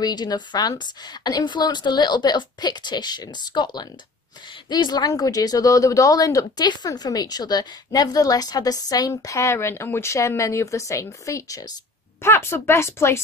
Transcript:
Region of France and influenced a little bit of Pictish in Scotland. These languages, although they would all end up different from each other, nevertheless had the same parent and would share many of the same features. Perhaps the best place